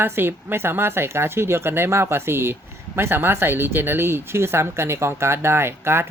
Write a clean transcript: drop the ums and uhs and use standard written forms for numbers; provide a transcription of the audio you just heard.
50 ไม่สามารถใส่การ์ดชื่อเดียวกันได้มากกว่า 4 ไม่สามารถใส่ Legendary ชื่อซ้ำกันในกองการ์ดได้การ์ด